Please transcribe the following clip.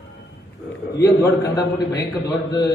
ಏನು ದೊಡ್ಡ ಕಂಡಪಟ್ಟಿ ಭಯಂಕರ ದೊಡ್ಡ.